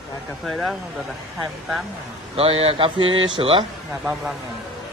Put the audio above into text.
Dạ, cà phê đó không được là 28 ngàn. Rồi cà phê sữa là 35 ngàn.